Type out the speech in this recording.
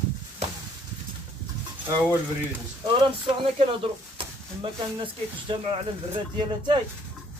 ها هو البريد. راه نص حنا كنهضروا تما كان الناس كيتجتمعوا على البراد ديال اتاي.